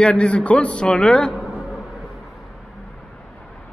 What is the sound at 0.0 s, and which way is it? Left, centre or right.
Speech, centre.